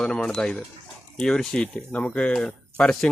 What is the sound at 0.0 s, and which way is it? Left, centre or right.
Speech, centre.